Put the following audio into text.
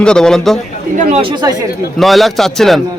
কত বলেন তো? 900 চাইছি আর কি। 9 লাখ চাচ্ছিলেন।